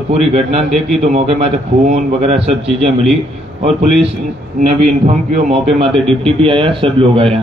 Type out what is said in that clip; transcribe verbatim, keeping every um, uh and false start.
पूरी घटना देखी तो मौके में खून वगैरह सब चीजें मिली और पुलिस ने भी इन्फॉर्म किया। मौके में डिप्टी भी आया, सब लोग आया।